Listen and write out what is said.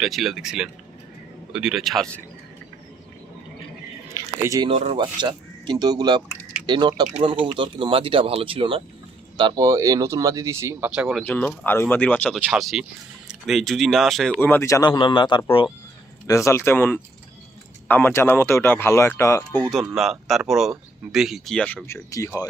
চিলা দেখছিলেন, ওই দুইটা ছাড়ছি। এই যে এই নরের বাচ্চা, কিন্তু ওইগুলা এই নটটা পুরান কবুতর, কিন্তু মাদিটা ভালো ছিল না। তারপর এই নতুন মাদি দিছি বাচ্চা করার জন্য, আর ওই মাদির বাচ্চা তো ছাড়ছি। এই যদি না আসে, ওই মাদি জানা শোনার না, তারপর রেজাল্ট তেমন আমার জানা মতে ওটা ভালো একটা কবুতর না। তারপরও দেখি কি আসে বিষয়, কি হয়।